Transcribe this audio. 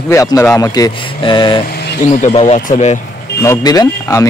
আপনারা আমাকে ইমোতে বা হোয়াটসঅ্যাপে নক দিবেন, আমি।